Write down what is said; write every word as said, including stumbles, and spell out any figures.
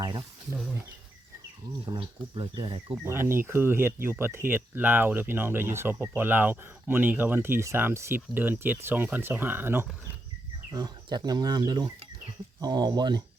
เนาะ โดย อืมกำลังกรุ๊บเลยเรื่องอะไรกรุ๊บ อันนี้คือเห็ดอยู่ประเทศลาวเด้อพี่น้องเด้ออยู่สปปลาวมื้อนี้ก็วันที่ สามสิบ เดือนเจ็ด สองพันสิบห้าเนาะเอาจัดงามๆเด้อลุงเอาออกบ่นี่